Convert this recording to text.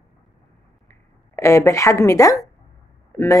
بالحجم ده.